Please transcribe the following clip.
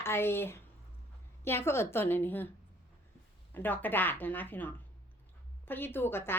ไอ้ ยังเขาเอิ้นต้นอันนี้ฮะ ดอกกระดาษนะพี่น้อง ผักอีตู่ก็ตา